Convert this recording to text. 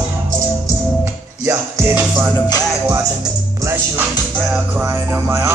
Yeah, hit it from the back, watching bless you. Yeah, crying on my.